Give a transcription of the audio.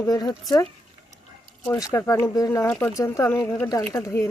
বের হচ্ছে। পরিষ্কার পানি বের না হওয়া পর্যন্ত আমি এভাবে ডালটা ধুয়ে।